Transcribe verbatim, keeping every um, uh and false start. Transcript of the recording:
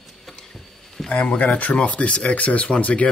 And we're gonna trim off this excess once again.